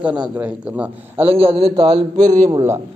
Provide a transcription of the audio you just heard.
ആഗ്രഹിക്കുന്ന അല്ലെങ്കിൽ അതിന് താല്പര്യമുള്ള.